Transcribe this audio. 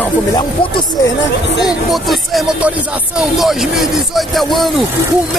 Família, é 1.6, né? 1.6 motorização, 2018 é o ano. O